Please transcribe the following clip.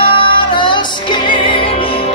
A scheme.